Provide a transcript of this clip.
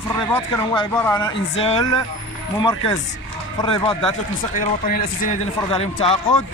في الرباط كان هو عبارة عن إنزال ممركز في الرباط دعت له التنسيقيه الوطنية الأساسية الذين فرض عليهم التعاقد.